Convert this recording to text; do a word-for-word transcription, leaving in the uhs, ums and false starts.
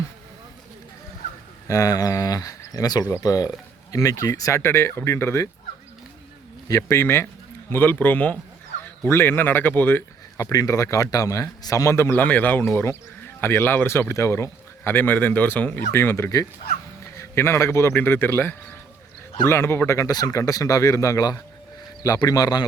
ஆஹ், என்ன சொல்கிறது, அப்போ இன்னைக்கு சாட்டர்டே அப்படின்றது எப்பயுமே முதல் ப்ரோமோ உள்ளே என்ன நடக்க போகுது அப்படின்றத காட்டாமல் சம்மந்தம் இல்லாமல் ஏதாவது ஒன்று வரும். அது எல்லா வருஷம் அப்படி தான் வரும். அதே மாதிரி தான் இந்த வருஷமும் இப்பயும் வந்திருக்கு. என்ன நடக்க போகுது அப்படின்றது தெரில. உள்ளே அனுப்பப்பட்ட கண்டஸ்டன்ட் கண்டஸ்டண்ட்டாகவே இருந்தாங்களா, இல்லை அப்படி மாறினாங்களா?